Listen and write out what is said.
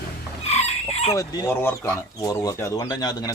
ഒക്കെ ഓവർ വർക്കാണ്, over work. അതുകൊണ്ടാണ് ഞാൻ അതിങ്ങനെ.